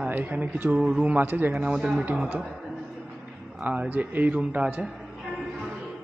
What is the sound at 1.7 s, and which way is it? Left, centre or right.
Speech, centre.